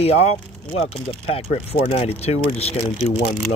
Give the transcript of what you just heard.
Y'all, welcome to Pack Rip 492. We're just going to do one